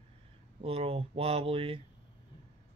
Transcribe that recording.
A little wobbly.